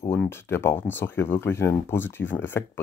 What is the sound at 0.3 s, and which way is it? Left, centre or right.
Speech, left.